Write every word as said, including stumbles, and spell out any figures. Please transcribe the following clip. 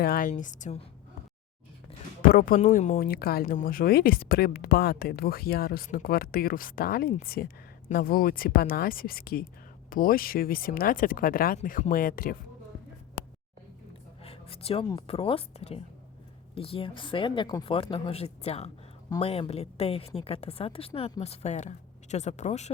Реальністю. Пропонуємо унікальну можливість придбати двох'ярусну квартиру в Сталінці на вулиці Панасівській площею вісімнадцять квадратних метрів. В цьому просторі є все для комфортного життя: меблі, техніка та затишна атмосфера, що запрошує.